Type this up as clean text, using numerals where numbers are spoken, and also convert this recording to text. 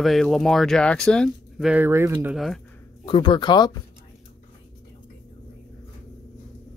A Lamar Jackson, very Raven today. Cooper Kupp.